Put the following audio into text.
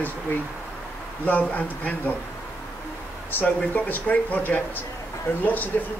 That we love and depend on. So we've got this great project. There are lots of different